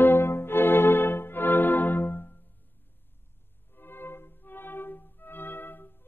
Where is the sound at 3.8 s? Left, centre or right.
Left.